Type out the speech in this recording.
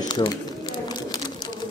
Еще.